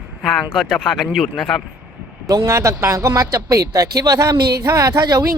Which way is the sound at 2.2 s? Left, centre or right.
Right.